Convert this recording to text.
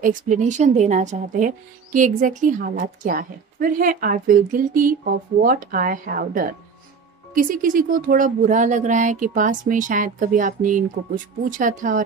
Explanation देना चाहते हैं कि एग्जैक्टली हालात क्या है। फिर है I feel guilty of what I have done. किसी किसी को थोड़ा बुरा लग रहा है कि पास में शायद कभी आपने इनको कुछ पूछा था और